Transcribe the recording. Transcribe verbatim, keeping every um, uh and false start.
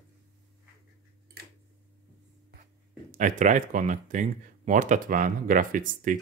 I tried connecting more than one graphite stick.